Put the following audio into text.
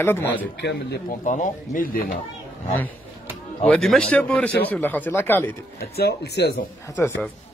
على ضمانتي. كامل les pantalons 1000 دينار. وهذه ماشي بورش ولا خوتي، la qualité. حتى ال saison. حتى saison.